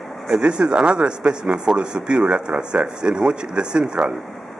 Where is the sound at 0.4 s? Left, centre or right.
Right.